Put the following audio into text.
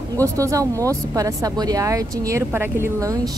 Um gostoso almoço para saborear, dinheiro para aquele lanche.